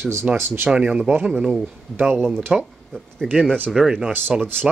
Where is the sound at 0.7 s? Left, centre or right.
Centre.